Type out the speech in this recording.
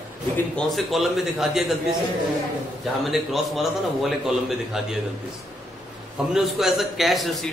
लेकिन कौन से कॉलम में दिखा दिया गलती से? जहां मैंने क्रॉस मारा था ना, वो वाले कॉलम में दिखा दिया गलती से। हमने उसको as a cash receipt.